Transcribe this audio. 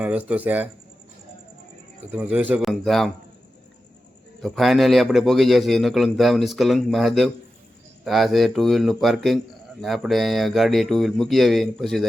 રસ્તો છે આ. તો તમે જોઈ શકો ધામ. તો ફાઇનલી આપણે પહોંચી ગયા છીએ નકલંક ધામ, નિષ્કલંક મહાદેવ. આ છે ટુ વ્હીલનું પાર્કિંગ અને આપણે અહીંયા ગાડી ટુ વ્હીલ મૂકી આવી પછી.